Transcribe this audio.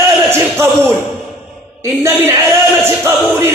القبول، إن من علامة قبول.